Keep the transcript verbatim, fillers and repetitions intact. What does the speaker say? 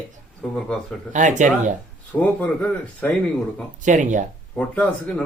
Super phosphate. ஆ சரிங்க. சூப்பருக்கு signing கொடுக்கும். சரிங்க. பொட்டாசுக்கு.